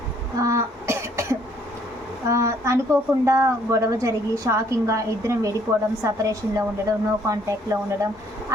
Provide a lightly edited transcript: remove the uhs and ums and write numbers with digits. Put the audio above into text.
అనుకోకుండా గొడవ జరిగి షాకింగ్గా ఇద్దరం విడిపోవడం, సపరేషన్లో ఉండడం, నో కాంటాక్ట్లో ఉండడం.